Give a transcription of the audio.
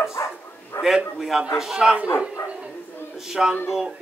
Then we have the Shango. The Shango